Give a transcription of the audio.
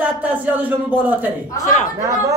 تحصیلاتش به من بالاتره. چرا؟ نه.